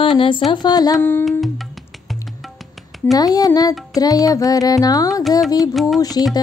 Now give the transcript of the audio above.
మనసఫలం. నయనత్రయవరనాగవిభూషిత.